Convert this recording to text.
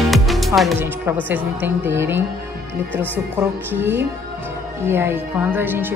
Olha, gente, pra vocês entenderem, ele trouxe o croqui. E aí, quando a gente